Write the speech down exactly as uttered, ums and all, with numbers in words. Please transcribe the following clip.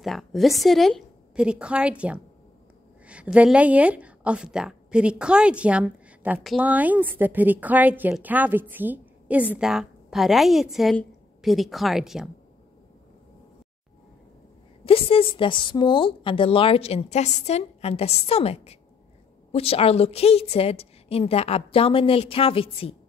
The visceral pericardium. The layer of the pericardium that lines the pericardial cavity is the parietal pericardium. This is the small and the large intestine and the stomach, which are located in the abdominal cavity.